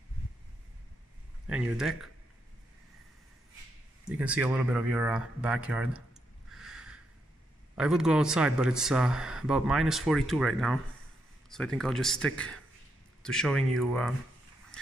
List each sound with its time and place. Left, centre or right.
1.5 s speech: centre
4.2 s speech: centre
6.5 s a sound: centre
7.7 s speech: centre